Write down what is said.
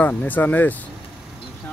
নিশান।